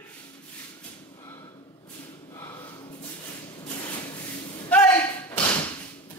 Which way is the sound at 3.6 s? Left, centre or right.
Left.